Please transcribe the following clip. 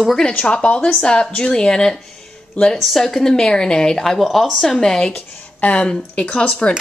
We're going to chop all this up, julienne it, let it soak in the marinade. I will also make, it calls for an